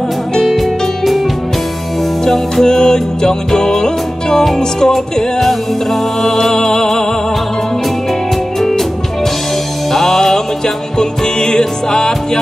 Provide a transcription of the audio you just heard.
ចង់ឃើញចង់យល់ចង់ស្គាល់ភក្ត្រា តើម្ចាំងគុណធាស្អាត។